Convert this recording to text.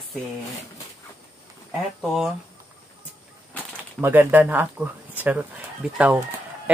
Kasi, eto, maganda na ako. Charot, bitaw.